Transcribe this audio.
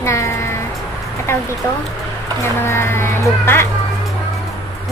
Na, katawag dito, na mga lupa.